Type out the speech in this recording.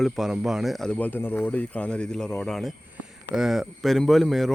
പറമ്പാണ്. അതുപോലെ തന്നെ റോഡ് ഈ കാണുന്ന രീതിയിലുള്ള റോഡാണ്. പെരുമ്പോയിൽ മെയിൻ.